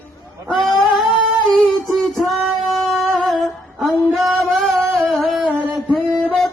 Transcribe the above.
आईची छाया अंगावर ठेव.